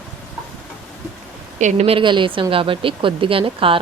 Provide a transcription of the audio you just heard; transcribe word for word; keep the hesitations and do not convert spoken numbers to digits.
ఎండుమిరగాయలు వేసాం కాబట్టి కొద్దిగానే కారం.